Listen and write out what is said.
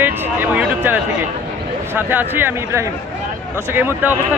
Page এবং YouTube channel থেকে। সাথে আছি আমি ইব্রাহিম। দর্শক, এই মুহূর্তে অবস্থান।